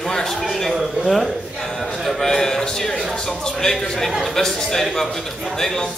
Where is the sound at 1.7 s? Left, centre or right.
Centre.